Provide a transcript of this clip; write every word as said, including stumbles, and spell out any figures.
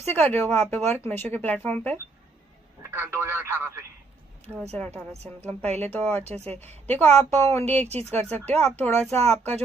से कर रहे हो वहाँ पे वर्क मीशो के प्लेटफॉर्म पे? दो हज़ार अठारह से। दो हज़ार अठारह से, मतलब पहले तो अच्छे से। देखो, आप ओनली एक चीज़ कर सकते हो, आप थोड़ा सा आपका जो।